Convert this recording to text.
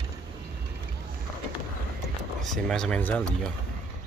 Vai ser mais ou menos ali, ó.